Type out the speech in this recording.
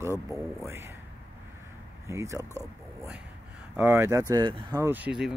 Good boy. He's a good boy. All right, that's it. Oh, she's even.